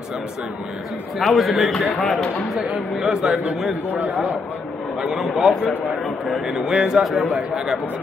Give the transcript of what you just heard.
I'm saying winds. How is it making you cry though? Because like the wind's going out. Like when I'm golfing, and the wind's out there, I'm like, I gotta put my